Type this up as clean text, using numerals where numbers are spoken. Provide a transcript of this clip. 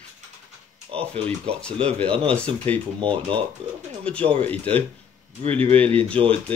I feel you've got to love it. I know some people might not, but I think a majority do. Really, really enjoyed